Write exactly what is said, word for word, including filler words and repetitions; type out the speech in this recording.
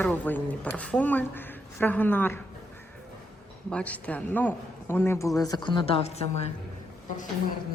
Старовинні парфуми Фрагонар. Бачите, ну, вони були законодавцями парфумерної.